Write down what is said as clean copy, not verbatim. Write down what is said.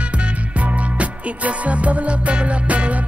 It just a bubble up, bubble up, bubble up.